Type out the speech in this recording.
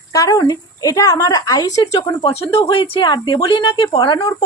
কারণ এটা আমার আয়ুষের যখন পছন্দ হয়েছে আর দেবলীনাকে পরানোর।